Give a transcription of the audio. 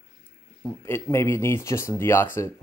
Maybe it needs just some deoxit.